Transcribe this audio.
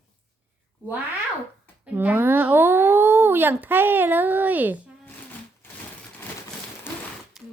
ว้าวเป็นการ ว้าวโอ้อย่างเท่เลย ใช่